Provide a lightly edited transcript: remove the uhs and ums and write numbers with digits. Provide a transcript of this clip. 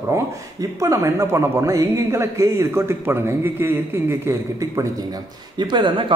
அப்புறம் இப்போ நம்ம என்ன பண்ண போறோம்னா, எங்கெங்கெல்லாம் கே இருக்கோ டிக் பண்ணுங்க. இங்கே கே இருக்குது, இங்கே கே இருக்குது, டிக் பண்ணிக்கோங்க. இப்போ இதை என்ன